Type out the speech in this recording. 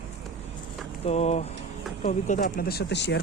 তো একটা অভিজ্ঞতা আপনাদের সাথে শেয়ার।